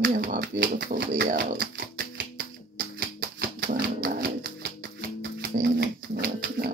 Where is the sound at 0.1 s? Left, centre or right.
Right.